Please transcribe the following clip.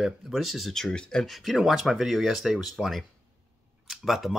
But this is the truth. And if you didn't watch my video yesterday, it was funny about the